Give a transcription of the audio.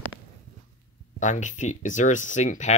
I'm confused. Is there a St.